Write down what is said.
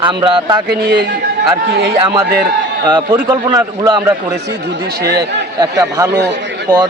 আমরা তাকে নিয়েই আর কি এই আমাদের পরিকল্পনাগুলো আমরা করেছি। যদি সে একটা ভালো পদ।